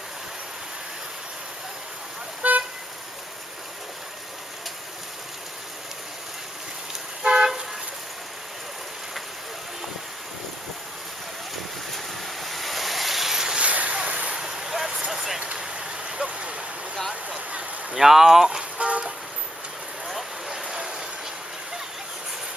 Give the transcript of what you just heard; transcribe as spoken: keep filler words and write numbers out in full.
Nyau.